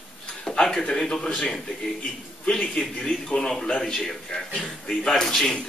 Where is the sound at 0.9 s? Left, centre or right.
Centre.